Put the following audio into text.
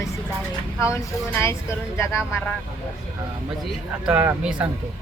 आहे. खाऊन पिऊन आईस करून जगा मारा. हा, म्हणजे आता मी सांगतो.